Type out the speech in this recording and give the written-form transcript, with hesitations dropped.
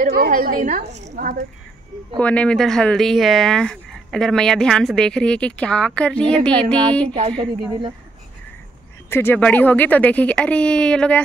वो हल्दी ना वहाँ पे कोने में इधर हल्दी है, इधर मैया ध्यान से देख रही है कि क्या कर रही है दीदी, क्या कर रही दीदी लोग। फिर जब बड़ी होगी तो देखेगी अरे ये लोग।